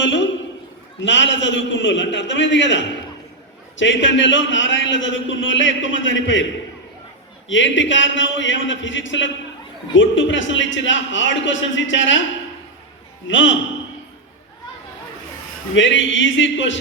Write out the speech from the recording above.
వాళ్ళు నాల చదువుకున్న వాళ్ళు అంటే అర్థమైంది కదా. చైతన్యలో నారాయణలో చదువుకున్న వాళ్ళే ఎక్కువ మంది చనిపోయారు. ఏంటి కారణం? ఏమన్నా ఫిజిక్స్లో గొట్టు ప్రశ్నలు ఇచ్చిరా? హార్డ్ క్వశ్చన్స్ ఇచ్చారా? No, very easy question.